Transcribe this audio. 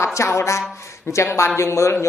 ប់ចោលដែរ។ អញ្ចឹងបានយើងមើល។